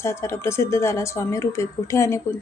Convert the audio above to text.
प्रसिद्ध झाला. स्वामीरूपे कोठे आणि कोणत्या.